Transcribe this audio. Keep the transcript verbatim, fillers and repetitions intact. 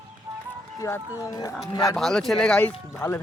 আমরা ভালো ছেলে গাইস, ভালো।